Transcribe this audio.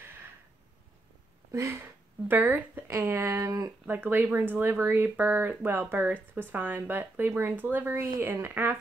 Birth and like labor and delivery, birth was fine, but labor and delivery and